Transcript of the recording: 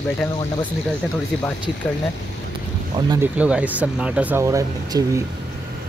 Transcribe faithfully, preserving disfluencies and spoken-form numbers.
बैठे हैं, वरना बस निकलते हैं, थोड़ी सी बातचीत कर लें। और ना देख लो गाइस सन्नाटा सा हो रहा है नीचे भी।